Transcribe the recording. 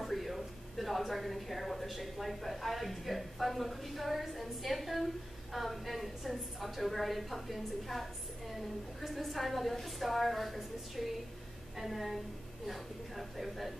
For you. The dogs aren't going to care what they're shaped like, but I like to get fun little cookie cutters and stamp them. And since it's October, I did pumpkins and cats, and at Christmas time I'll do like a star or a Christmas tree, and then you can kind of play with it.